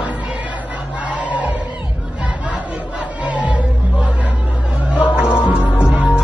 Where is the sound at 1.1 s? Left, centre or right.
Right.